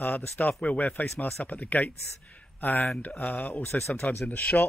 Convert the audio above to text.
The staff will wear face masks up at the gates and also sometimes in the shop.